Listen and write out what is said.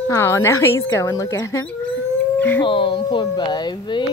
Oh, now he's going. Look at him. Oh, poor baby.